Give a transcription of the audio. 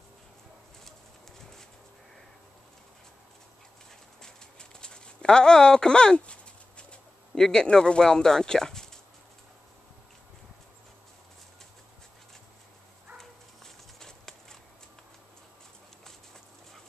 Uh-oh, come on. You're getting overwhelmed, aren't you?